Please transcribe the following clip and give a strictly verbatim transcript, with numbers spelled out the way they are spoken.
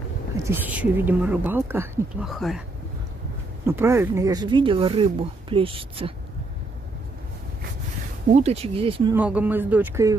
А здесь еще, видимо, рыбалка неплохая. Ну, правильно, я же видела рыбу плещется. Уточек здесь много, мы с дочкой.